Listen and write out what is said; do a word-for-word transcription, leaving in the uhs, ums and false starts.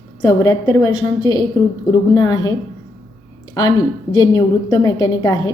चौऱ्याहत्तर वर्षांचे एक रु रुग्ण आहेत आणि जे निवृत्त मेकॅनिक आहेत.